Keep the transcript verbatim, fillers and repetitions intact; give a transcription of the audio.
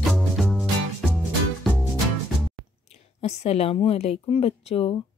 अस्सलामुअलैकुम बच्चों।